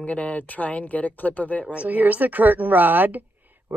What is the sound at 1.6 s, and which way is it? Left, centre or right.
Speech, right.